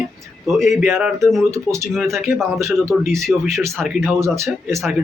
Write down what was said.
তো এই বেয়ারারদের মূলত পোস্টিং হয়ে থাকে বাংলাদেশে যত ডিসি অফিসের সার্কিট হাউস আছে, এই সার্কিট।